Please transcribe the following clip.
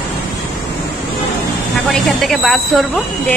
এখন এখান থেকে বাস ধরবো, দিয়ে।